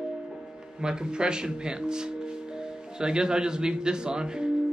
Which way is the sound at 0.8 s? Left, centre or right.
Right.